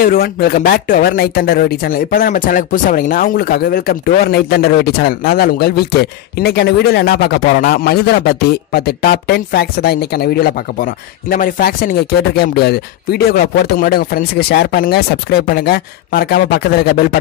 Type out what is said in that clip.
Everyone, welcome back to our Night Thunder YT channel. இப்போ தான் நம்ம சேனலுக்கு புதுசாக வரீங்கன்னா உங்களுக்காக welcome to our Night Thunder YT channel. நான் தான் உங்கள் விகே. இன்றைக்கான வீடியோவில் என்ன பார்க்க போகிறோம்னா, மனிதனை பற்றி 10 டாப் 10 ஃபேக்ட்ஸை தான் இன்றைக்கான வீடியோவில் பார்க்க போகிறோம். இந்த மாதிரி ஃபேக்ட்ஸை நீங்கள் கேட்டிருக்கவே முடியாது. வீடியோக்குள்ள போகிறதுக்கு முன்னாடி உங்கள் ஃப்ரெண்ட்ஸுக்கு ஷேர் பண்ணுங்கள், சப்ஸ்கிரைப் பண்ணுங்கள், மறக்காமல் பக்கத்தில் இருக்க பெல்.